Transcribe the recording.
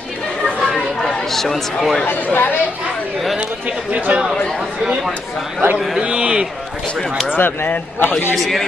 Showing support. Like me. What's up, man? Oh, can you see any?